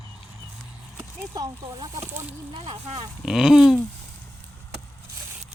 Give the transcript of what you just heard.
ได้สองตัวแล้วก็ปนอิ่มแล้วล่ะค่ะ อืม